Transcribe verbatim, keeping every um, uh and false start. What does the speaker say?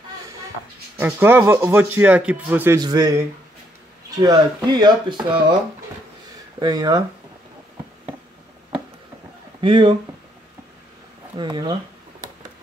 Agora eu vou, vou tirar aqui pra vocês verem. Tirar aqui, ó, pessoal, ó. Aí, ó. Viu? Aí, ó.